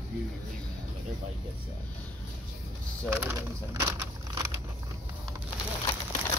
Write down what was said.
Review your email, but everybody gets that. So, everybody's.